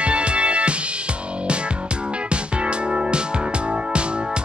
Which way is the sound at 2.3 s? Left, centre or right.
Right.